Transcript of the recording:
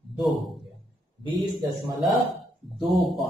हो गया, 20.2।